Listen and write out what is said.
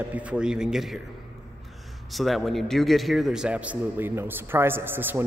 Before you even get here, so that when you do get here, there's absolutely no surprises. This one